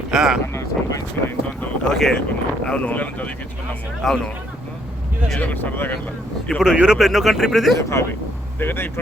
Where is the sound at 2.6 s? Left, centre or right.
Centre.